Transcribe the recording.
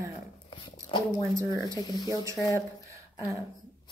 Little ones are taking a field trip.